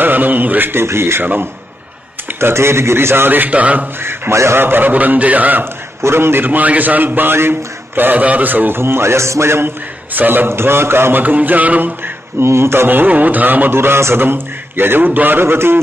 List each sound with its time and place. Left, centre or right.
0.0 s a man's voice: right
1.2 s a man's voice: right
2.4 s a man's voice: right
4.0 s a man's voice: right
6.0 s a man's voice: right
10.1 s a man's voice: right
12.4 s a man's voice: right